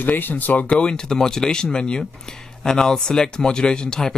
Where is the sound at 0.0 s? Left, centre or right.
Left.